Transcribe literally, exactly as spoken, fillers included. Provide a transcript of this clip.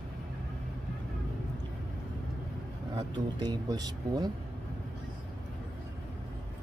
Uh, two tablespoon.